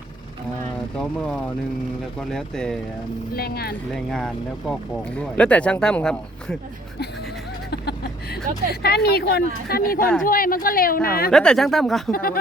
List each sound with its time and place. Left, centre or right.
0.9 s speech: centre
3.3 s speech: left
3.9 s speech: centre
7.7 s a sound: left
8.7 s speech: left
11.3 s speech: centre
12.1 s speech: left